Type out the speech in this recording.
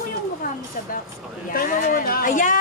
Yung mukha mo sa box. Ayan. Tayo mo muna. Ayan!